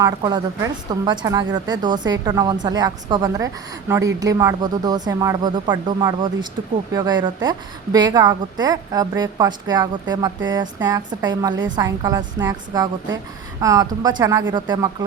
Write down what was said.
ಮಾಡ್ಕೊಳ್ಳೋದು ಫ್ರೆಂಡ್ಸ್, ತುಂಬ ಚೆನ್ನಾಗಿರುತ್ತೆ. ದೋಸೆ ಹಿಟ್ಟು ನಾವು ಒಂದ್ಸಲ ಹಾಕ್ಸ್ಕೊಬಂದರೆ ನೋಡಿ, ಇಡ್ಲಿ ಮಾಡ್ಬೋದು, ದೋಸೆ ಮಾಡ್ಬೋದು, ಪಡ್ಡು ಮಾಡ್ಬೋದು, ಇಷ್ಟಕ್ಕೂ ಉಪಯೋಗ ಇರುತ್ತೆ. ಬೇಗ ಆಗುತ್ತೆ, ಬ್ರೇಕ್ಫಾಸ್ಟ್ಗೆ ಆಗುತ್ತೆ, ಮತ್ತು ಸ್ನ್ಯಾಕ್ಸ್ ಟೈಮಲ್ಲಿ ಸಾಯಂಕಾಲ ಸ್ನ್ಯಾಕ್ಸ್ಗಾಗುತ್ತೆ. ತುಂಬ ಚೆನ್ನಾಗಿರುತ್ತೆ ಮಕ್ಳು.